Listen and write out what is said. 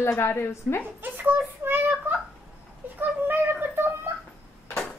लगा रहे हैं उसमें। इसको उसमें रखो, इसको उसमें रखो तुम।